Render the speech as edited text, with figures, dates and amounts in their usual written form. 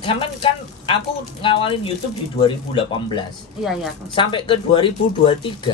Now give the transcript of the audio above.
Sampean kan aku ngawalin YouTube di 2018. Iya. Sampai ke 2023.